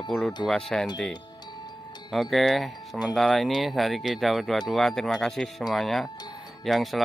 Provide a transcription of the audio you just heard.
22 cm. Oke, sementara ini dari Ki Dawet 22, terima kasih semuanya yang selalu.